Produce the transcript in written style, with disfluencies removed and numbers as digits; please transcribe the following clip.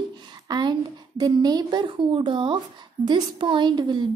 and the neighborhood of this point will